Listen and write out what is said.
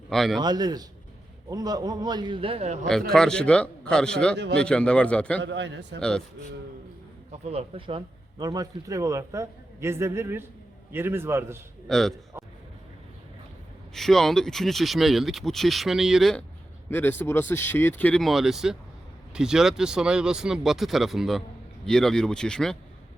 Aynen. Mahalledir. Onunla ilgili de Evet, karşıda mekanda var zaten. Tabii aynen. Sempor, Evet. Kafe olarak da şu an normal kültür evi olarak da gezilebilir bir yerimiz vardır. Evet. Şu anda üçüncü çeşmeye geldik. Bu çeşmenin yeri neresi? Burası Şehit Kerim Mahallesi. Ticaret ve Sanayi Odası'nın batı tarafında yer alıyor bu çeşme.